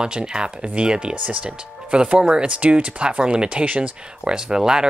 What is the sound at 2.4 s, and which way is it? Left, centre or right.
Speech, right.